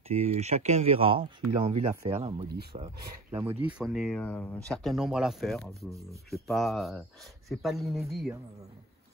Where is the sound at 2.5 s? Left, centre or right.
Right.